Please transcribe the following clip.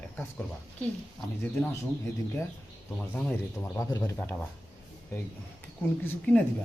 এক কাজ করবা। কি? আমি যেদিন আসুম সেদিনকে তোমার জামাই রে তোমার বাপের বাড়ি পাঠাবা, এই কোন কিছু কিনে দিবা।